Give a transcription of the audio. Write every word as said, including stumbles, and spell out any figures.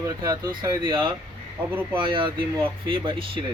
Berekatuhu. Saygıdeğer Avrupa Yardım Vakfı ve İşçileri.